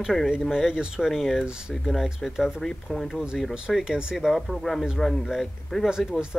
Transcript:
Enter my age is 20 years, you're gonna expect a 3.20. So you can see that our program is running. Like previously it was.